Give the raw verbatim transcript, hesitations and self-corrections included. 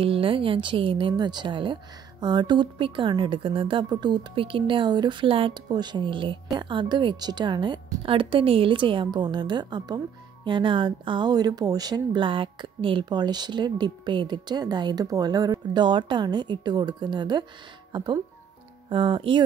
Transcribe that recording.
ഞാൻ ചെയ്യുന്നതെന്ന് വെച്ചാൽ ടൂത്ത് പിക്കാണ് എടുക്കുന്നത്. അപ്പോൾ ടൂത്ത് പിക്കിന്റെ ആ ഒരു ഫ്ലാറ്റ് പോർഷൻ ഇല്ലേ, അത് വെച്ചിട്ടാണ് അടുത്ത നെയിൽ ചെയ്യാൻ പോകുന്നത്. അപ്പം ഞാൻ ആ ആ ഒരു portion black nail പോളിഷിൽ dip ചെയ്തിട്ട് അതായത് ഇതുപോലെ ഒരു ഡോട്ടാണ് ഇട്ട് കൊടുക്കുന്നത്. അപ്പം ഈ.